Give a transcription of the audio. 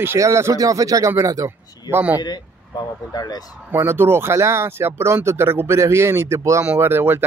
Y llegar a las últimas fechas del campeonato. Si Dios quiere, vamos a apuntarle a eso. Bueno, Turbo, ojalá sea pronto, te recuperes bien y te podamos ver de vuelta.